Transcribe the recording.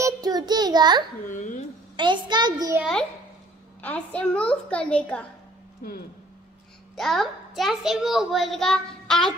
टूटेगा, इसका गियर ऐसे मूव करेगा। तब जैसे वो बोलेगा।